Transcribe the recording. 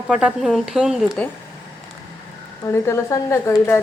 कपाटात नेऊन ठेवून देते आणि त्याला संध्याकाळी डायरेक्ट.